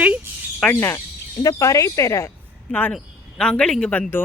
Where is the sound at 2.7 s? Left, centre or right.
Left.